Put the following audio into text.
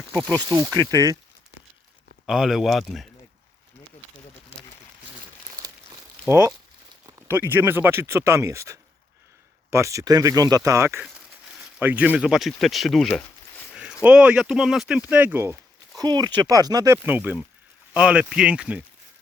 Po prostu ukryty. Ale ładny. O, to idziemy zobaczyć, co tam jest. Patrzcie, ten wygląda tak. A idziemy zobaczyć te trzy duże. O, ja tu mam następnego. Kurczę, patrz, nadepnąłbym. Ale piękny.